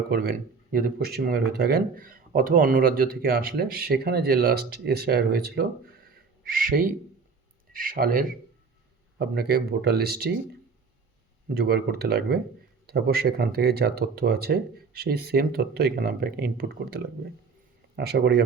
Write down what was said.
করবেন যদি পশ্চিমবঙ্গের হয়ে থাকেন, অথবা অন্য রাজ্য থেকে আসলে সেখানে যে লাস্ট এসআইআর হয়েছিল সেই সালের আপনাকে ভোটার লিস্টটি জোগাড় করতে লাগবে। তারপর সেখান থেকে যা তথ্য আছে সেই সেম তথ্য এখানে আপনাকে ইনপুট করতে লাগবে। আশা করি।